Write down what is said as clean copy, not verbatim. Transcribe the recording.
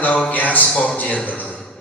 Gas form ചെയ്യാൻ തുടങ്ങും.